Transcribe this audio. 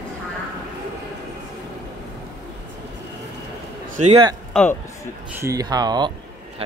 10月27号。